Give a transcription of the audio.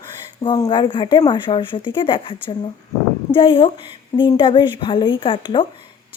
গঙ্গার ঘাটে মা সরস্বতীকে দেখার জন্য। যাই হোক, দিনটা বেশ ভালোই কাটলো।